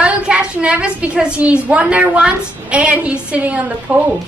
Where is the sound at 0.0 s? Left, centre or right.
Centre.